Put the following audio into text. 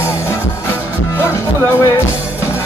Por Pudahuel.